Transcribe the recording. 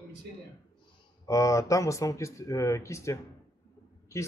Там в основном кисти.